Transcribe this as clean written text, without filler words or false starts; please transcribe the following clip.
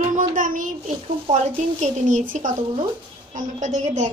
এর মধ্যে আমি একটু পলিথিন কেটে নিয়েছি কতগুলো, আমি আপনাদেরকে।